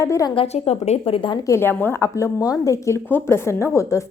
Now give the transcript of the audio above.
गुलाबी रंगाचे कपडे परिधान केल्यामुळे आपलं मन देखील खूप प्रसन्न होत असतं.